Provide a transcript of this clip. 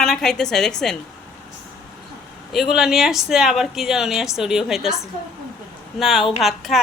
খানা খাইতে চায়, দেখছেন? এগুলা নিয়ে আসছে, আবার কি যেন নিয়ে আসছে, ওডিও খাইতেছে। না, ও ভাত খায়।